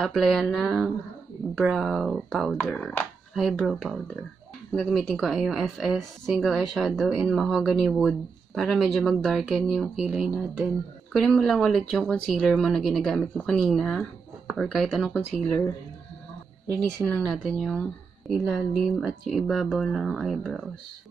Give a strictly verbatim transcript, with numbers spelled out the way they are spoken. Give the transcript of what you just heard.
Applyan ng brow powder. Eyebrow powder. Ang gagamitin ko ay yung F S Single Eyeshadow in Mahogany Wood para medyo mag-darken yung kilay natin. Kunin mo lang ulit yung concealer mo na ginagamit mo kanina or kahit anong concealer. Linisin lang natin yung ilalim at yung ibabaw ng eyebrows.